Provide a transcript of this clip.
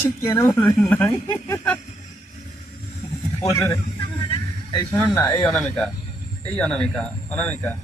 কেন বলবেন নাই? বলবেন। এই শুনুন না, এই অনামিকা, এই অনামিকা, অনামিকা।